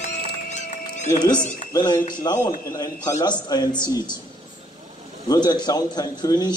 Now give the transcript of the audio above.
Ihr wisst, wenn ein Clown in einen Palast einzieht, wird der Clown kein König.